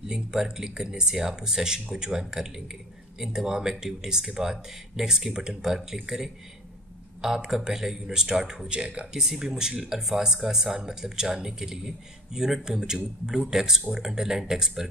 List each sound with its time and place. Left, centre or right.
0.1 s speech: centre
9.2 s speech: centre